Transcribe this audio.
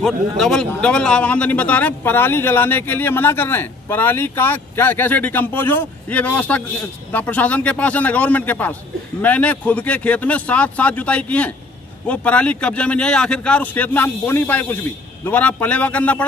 वो double double आमदनी बता रहे हैं, पराली जलाने के लिए मना कर रहे हैं। पराली का क्या कैसे डिकम्पोज हो, ये व्यवस्था ना प्रशासन के पास है ना गवर्नमेंट के पास। मैंने खुद के खेत में 7-7 जुताई की है, वो पराली कब्जे में नहीं आई। आखिरकार उस खेत में हम बो नहीं पाए कुछ भी, दोबारा पलेवा करना पड़ा।